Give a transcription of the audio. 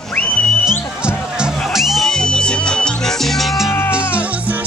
¿Cómo se te ocurre semejante cosa?